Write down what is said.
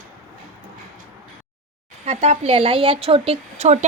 आता आपल्याला या छोट्या.